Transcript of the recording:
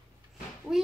We